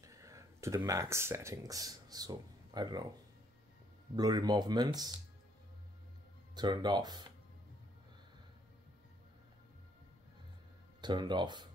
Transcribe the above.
to the max settings. So I don't know, blurry movements turned off, turned off.